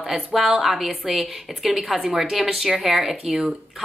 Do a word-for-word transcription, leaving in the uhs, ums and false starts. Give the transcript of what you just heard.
As well. Obviously, it's gonna be causing more damage to your hair if you